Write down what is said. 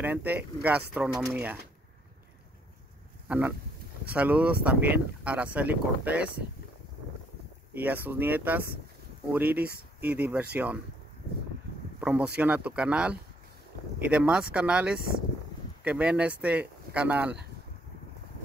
Diferente gastronomía. Saludos también a Araceli Cortés y a sus nietas Uriris y Diversión. Promociona tu canal y demás canales que ven este canal.